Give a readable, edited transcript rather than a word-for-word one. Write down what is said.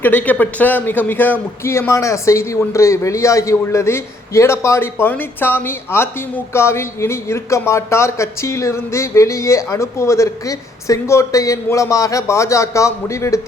கிடைக்கப்பெற்ற மிக மிக முக்கியமான செய்தி ஒன்று வெளியாகியுள்ளது. எடப்பாடி பழனிசாமி அதிமுகவில் இனி இருக்க மாட்டார். கட்சியிலிருந்து வெளியே அனுப்புவதற்கு செங்கோட்டையன் மூலமாக பாஜக முடிவெடுத்து.